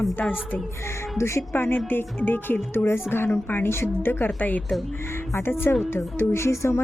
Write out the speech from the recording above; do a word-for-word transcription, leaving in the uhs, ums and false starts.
क्षमता असते. दूषित पाण्यात दे देखील तुळस घालून पाणी शुद्ध करता येतं. आता चौथं, तुळशीसमोर.